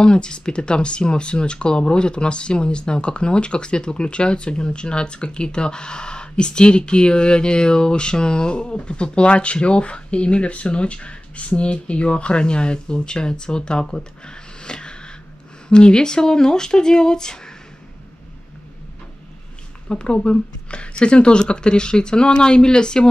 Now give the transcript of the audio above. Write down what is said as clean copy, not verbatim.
Комнате спит, и там Сима всю ночь колобродит. У нас Сима, не знаю, как ночь, как свет выключается, у нее начинаются какие-то истерики, в общем, плач, рев. И Эмиля всю ночь с ней ее охраняет, получается, вот так вот. Не весело, но что делать? Попробуем. С этим тоже как-то решить. Но она, Эмиля, Сима.